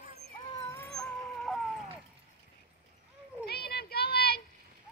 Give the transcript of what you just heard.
Dang, I'm going.